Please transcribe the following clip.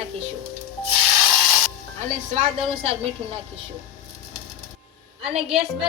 નાખીશું અને સ્વાદ અનુસાર મીઠું નાખીશું અને ગેસ.